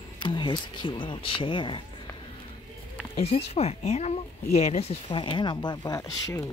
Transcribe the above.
Oh, here's a cute little chair. Is this for an animal? Yeah, this is for an animal, but shoot.